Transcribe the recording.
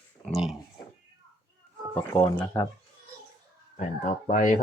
นี่ อุปกรณ์นะครับ แผ่นต่อไป